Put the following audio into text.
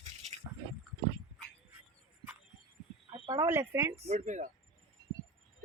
అది పడవలే ఫ్రెండ్స్.